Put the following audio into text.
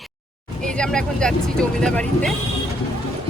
এই যে আমরা এখন যাচ্ছি জমিদার বাড়িতে।